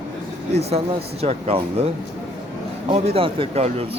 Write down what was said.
İnsanlar sıcakkanlı. Ama bir daha tekrarlıyoruz.